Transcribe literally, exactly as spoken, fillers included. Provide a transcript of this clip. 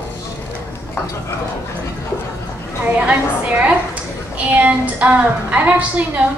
Hi, I'm Sarah, and um, I've actually known